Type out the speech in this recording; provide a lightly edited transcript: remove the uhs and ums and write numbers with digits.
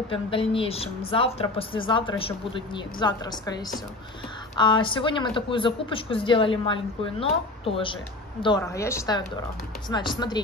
Купим в дальнейшем, завтра, послезавтра еще будут дни. Завтра, скорее всего. А сегодня мы такую закупочку сделали маленькую, но тоже дорого, я считаю, дорого. Значит, смотри.